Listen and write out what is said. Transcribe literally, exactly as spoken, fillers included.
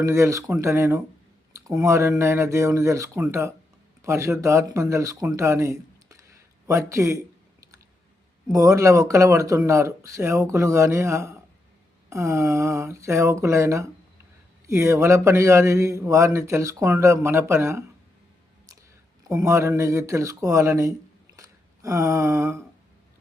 తెలుసుకుంటా నేను, కుమారుణ్ణైన దేవుని తెలుసుకుంటా, పరిశుద్ధాత్మని తెలుసుకుంటా అని వచ్చి బోర్ల ఒక్కల పడుతున్నారు. సేవకులు కానీ సేవకులైన ఎవల పని కాదు ఇది. వారిని తెలుసుకోవడం మన పని. కుమారుణ్ణి తెలుసుకోవాలని.